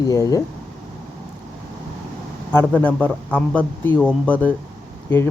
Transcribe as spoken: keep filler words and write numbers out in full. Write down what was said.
ഏഴ്. അടുത്ത നമ്പർ അമ്പത്തി ഒമ്പത്. എഴു.